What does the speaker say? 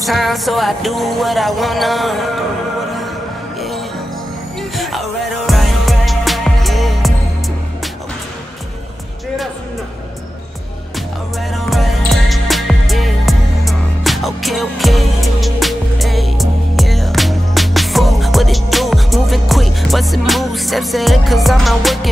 Time, so I do what I wanna. Yeah. Alright, alright. Yeah. 13-0। Alright, alright. Yeah. Okay, okay. Hey, yeah. Fuck what it do, moving quick, bustin' moves, steps ahead, 'cause I'm out working.